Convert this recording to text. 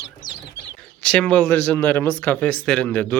Çin bıldırcınlarımız kafeslerinde.